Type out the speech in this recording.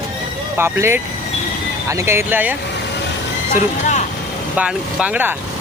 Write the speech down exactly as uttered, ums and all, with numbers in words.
पापलेट आणि काय घेतलं आहे? सुरू बांग बांगडा.